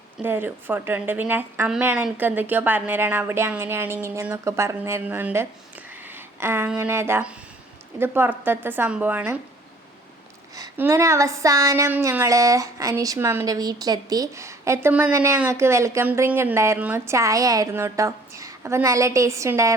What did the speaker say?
ഒരു ഫോട്ടോ ഉണ്ട്. പിന്നെ അമ്മയാണ് എനിക്ക് എന്തൊക്കെയോ പറഞ്ഞു തരാണ്, അവിടെ അങ്ങനെയാണ് ഇങ്ങനെയെന്നൊക്കെ പറഞ്ഞു തരുന്നുണ്ട്. അങ്ങനെ ഇതാ ഇത് പുറത്തത്തെ സംഭവമാണ്. അങ്ങനെ അവസാനം ഞങ്ങൾ അനീഷ് മാമന്റെ വീട്ടിലെത്തി. എത്തുമ്പം തന്നെ ഞങ്ങൾക്ക് welcome drink ഉണ്ടായിരുന്നു, ചായ ആയിരുന്നു കേട്ടോ. അപ്പം നല്ല ടേസ്റ്റ് ഉണ്ടായിരുന്നു.